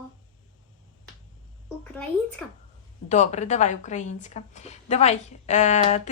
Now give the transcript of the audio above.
Українська. Добре, давай українська. Давай, ти.